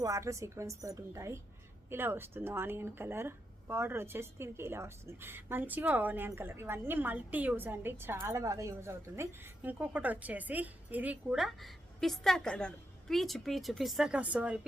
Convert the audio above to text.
Water sequence తోటి ఉంటాయి. ఇలా వస్తుంది onion colour. Border వచ్చేసి దీనికి ఇలా వస్తుంది మంచిగా ఆనియన్ కలర్. ఇవన్నీ మల్టీ యూజ్ అండి, చాలా బాగా యూజ్ అవుతుంది. ఇంకొకటి వచ్చేసి ఇది కూడా పిస్తా కలర్, పీచ్ పిస్తా కాదు, సారీ.